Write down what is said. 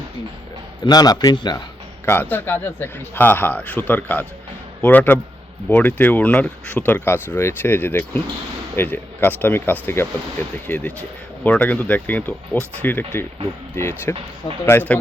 না না, প্রিন্ট না, কাজ। সুতার কাজ আছে একটা। হ্যাঁ হ্যাঁ, সুতার কাজ। পুরাটা বডিতে ওড়নার সুতার কাজ রয়েছে। এই যে দেখুন, এই যে কাজটা আমি কাছ থেকে আপনাদেরকে দেখিয়ে দিচ্ছি। পুরোটা কিন্তু দেখতে কিন্তু অস্থির একটি লুক দিয়েছে। প্রাইস থাকবে।